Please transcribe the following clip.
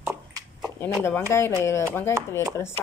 ஏன்னா இந்த வெங்காயத்தில் இருக்கிற.